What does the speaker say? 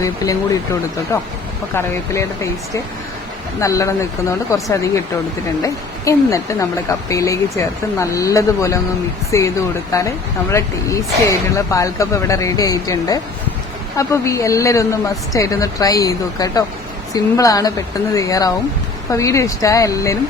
കറിവേപ്പിലയും കൂടി ഇട്ട് കൊടുത്തു കേട്ടോ. അപ്പോൾ കറിവേപ്പിലയുടെ ടേസ്റ്റ് നല്ലോണം നിൽക്കുന്നതുകൊണ്ട് കുറച്ചധികം ഇട്ട് കൊടുത്തിട്ടുണ്ട്. എന്നിട്ട് നമ്മുടെ കപ്പയിലേക്ക് ചേർത്ത് നല്ലതുപോലെ ഒന്ന് മിക്സ് ചെയ്ത് കൊടുത്താൽ നമ്മുടെ ടേസ്റ്റി ആയിട്ടുള്ള പാൽക്കപ്പ ഇവിടെ റെഡി ആയിട്ടുണ്ട്. അപ്പോൾ എല്ലാവരും ഒന്ന് മസ്റ്റായിട്ടൊന്ന് ട്രൈ ചെയ്ത് നോക്കാം കേട്ടോ. സിമ്പിളാണ്, പെട്ടെന്ന് തയ്യാറാവും. അപ്പോൾ വീഡിയോ ഇഷ്ടമായ എല്ലാവരും